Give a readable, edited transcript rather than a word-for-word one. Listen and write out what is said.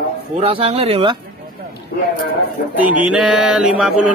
Ora sanglir ya, Mbah? Tinggine 50.